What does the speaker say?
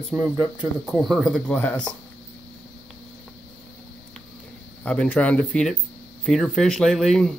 It's moved up to the corner of the glass. I've been trying to feed her fish lately.